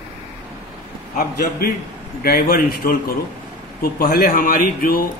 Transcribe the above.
आप जब भी ड्राइवर इंस्टॉल करो तो पहले हमारी जो